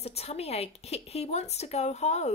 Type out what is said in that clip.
A tummy ache. He wants to go home.